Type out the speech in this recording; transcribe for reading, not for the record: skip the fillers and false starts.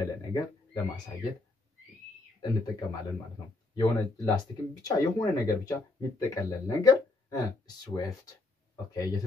ነገር ለማሳየት እንጠቀማለን ማለት ነው። የሆነ ላስቲክም ብቻ የሆነ ነገር ብቻ የሚጠቀለል ነገር swift, okay።